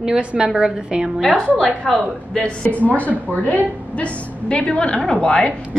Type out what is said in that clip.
Newest member of the family. I also like how this, it's more supported, this baby one. I don't know why.